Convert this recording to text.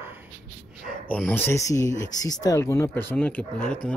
O no sé si exista alguna persona que pudiera tener.